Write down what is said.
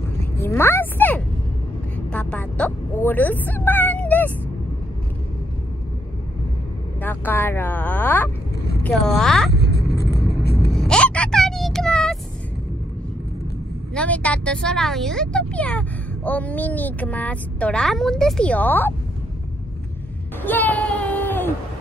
いません。パパとお留守番です。だから今日は映画館に行きます。のび太と空のユートピアを見に行きます。ドラえもんですよ。イエーイ。